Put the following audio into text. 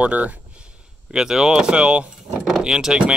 Order. We got the oil fill, the intake.